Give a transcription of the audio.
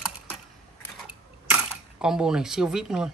Combo này siêu VIP luôn.